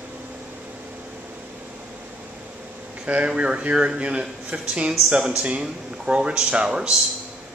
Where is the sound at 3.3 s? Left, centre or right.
Right.